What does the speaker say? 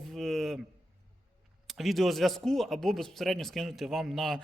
відеозв'язку, або безпосередньо скинути вам на.